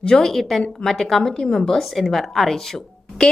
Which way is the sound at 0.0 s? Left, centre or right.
Left.